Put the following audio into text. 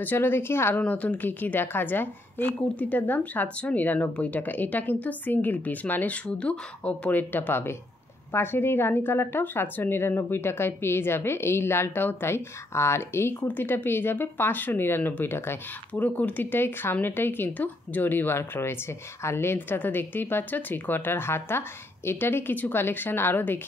তো চলো দেখি আরও নতুন কি কি দেখা যায়। এই কুর্তিটার দাম 799 টাকা। এটা কিন্তু সিঙ্গেল পিস, মানে শুধু ওপরেরটা পাবে। পাশের এই রানি কালারটাও 799 টাকায় পেয়ে যাবে, এই লালটাও তাই। আর এই কুর্তিটা পেয়ে যাবে 599 টাকায়। পুরো কুর্তিটাই সামনেটাই কিন্তু জরি ওয়ার্ক রয়েছে। আর লেন্থটা তো দেখতেই পাচ্ছ, 3/4 হাতা। এটারই কিছু কালেকশান আরও দেখি।